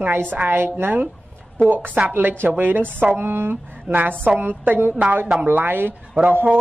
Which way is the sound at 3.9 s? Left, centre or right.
Right.